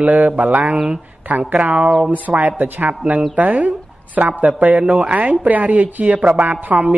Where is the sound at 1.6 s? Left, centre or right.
Right.